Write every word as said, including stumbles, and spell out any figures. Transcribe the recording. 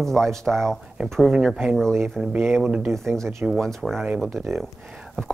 Lifestyle, improving your pain relief, and be able to do things that you once were not able to do. Of